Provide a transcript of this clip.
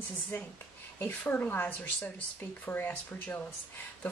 Zinc, a fertilizer, so to speak, for Aspergillus. The